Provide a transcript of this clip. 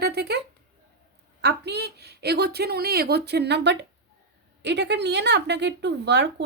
থেকে আপনি এগোচ্ছেন, উনি এগোচ্ছেন না, বাট এটাকে নিয়ে না আপনাকে একটু ওয়ার্ক।